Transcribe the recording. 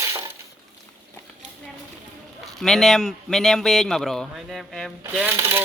My name វែងមក bro. My name am James.